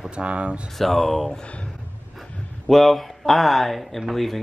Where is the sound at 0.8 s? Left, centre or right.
Centre.